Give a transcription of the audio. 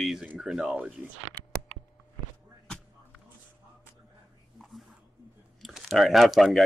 Season chronology. All right, have fun, guys.